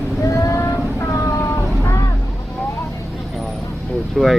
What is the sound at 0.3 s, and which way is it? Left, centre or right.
Vehicle, left.